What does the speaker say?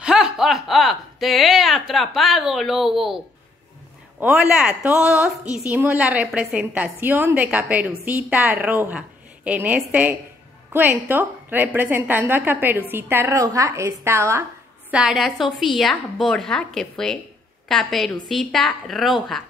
¡Ja, ja, ja! ¡Te he atrapado, lobo! Hola a todos, hicimos la representación de Caperucita Roja. En este cuento, representando a Caperucita Roja, estaba Sara Sofía Borja, que fue Caperucita Roja.